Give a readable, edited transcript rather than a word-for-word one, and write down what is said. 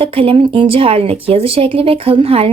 Kalemin ince halindeki yazı şekli ve kalın halindeki.